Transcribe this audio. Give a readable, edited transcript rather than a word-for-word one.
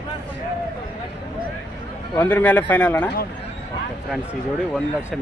ಒಂದ್ರ ಮೇಲೆ ಫೈನಲ್ ಅಣ್ಣ. ಓಕೆ ಫ್ರೆಂಡ್ಸ್, ಈ ಜೋಡಿ 1 ಲಕ್ಷ.